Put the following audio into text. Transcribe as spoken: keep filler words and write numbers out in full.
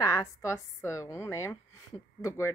Tá a situação, né, do guarda.